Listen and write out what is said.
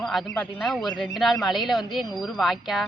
அதுவும் பார்த்தீங்கன்னா ஒரு 2 நாள் மழையில் வந்து எங்கள் ஊர் வாய்க்கா.